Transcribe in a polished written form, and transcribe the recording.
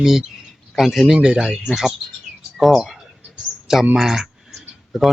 มีการ training ใด ๆ นะครับ ก็ จำมา แล้วก็